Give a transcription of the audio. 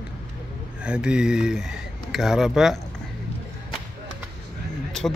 هذه كهرباء. تفضل.